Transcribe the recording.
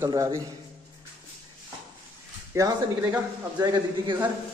निकल रहा है अभी, यहाँ से निकलेगा, अब जाएगा दीदी के घर।